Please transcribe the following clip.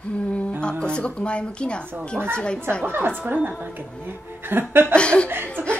あ、すごく前向きな気持ちがいっぱい。ご飯は作らなあかんけどね。作